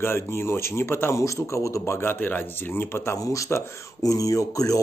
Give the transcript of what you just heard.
Дни и ночи. Не потому, что у кого-то богатые родители, не потому, что у нее клевый.